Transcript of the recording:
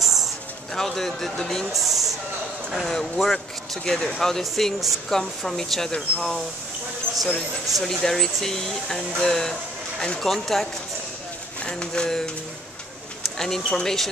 How the links work together, how the things come from each other, how solidarity and contact and information.